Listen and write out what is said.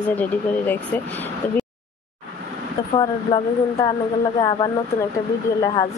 Ready করে রাখছে। তো পরের ব্লগে কিন্তু আপনাদের লগে আবার নতুন একটা ভিডিও হাজির।